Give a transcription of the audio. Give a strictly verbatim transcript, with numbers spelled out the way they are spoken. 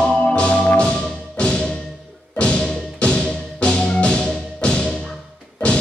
(no speech)